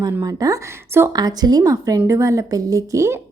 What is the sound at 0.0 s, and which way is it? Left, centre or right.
A woman's voice, right.